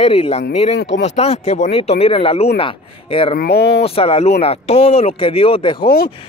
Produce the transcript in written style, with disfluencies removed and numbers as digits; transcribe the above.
Maryland. Miren cómo está, qué bonito, miren la luna, hermosa la luna. Todo lo que Dios dejó.